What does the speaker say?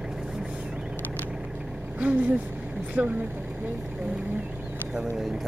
Slår lite. Kan.